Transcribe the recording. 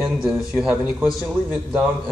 End, if you have any question, leave it down.